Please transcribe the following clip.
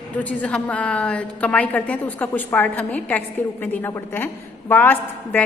जो चीज़ हम कमाई करते हैं तो उसका कुछ पार्ट हमें टैक्स के रूप में देना पड़ता है। वास्ट।